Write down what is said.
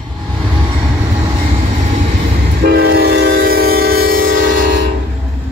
(no speech)